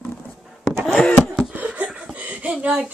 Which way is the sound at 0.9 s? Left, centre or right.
Centre.